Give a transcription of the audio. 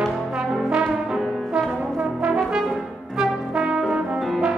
(no speech)